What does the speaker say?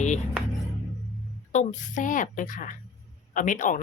ต้มแซ่บเลยค่ะ เอาเม็ดออก